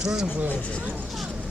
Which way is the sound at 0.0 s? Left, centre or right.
Centre.